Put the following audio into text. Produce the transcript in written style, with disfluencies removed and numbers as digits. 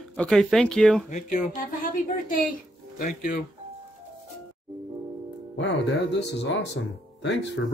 Okay, thank you. Thank you. Have a happy birthday. Thank you. Wow, Dad, this is awesome. Thanks for